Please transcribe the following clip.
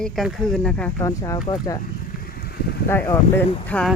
กลางคืนนะคะ ตอนเช้าก็จะ ได้ออกเดินทาง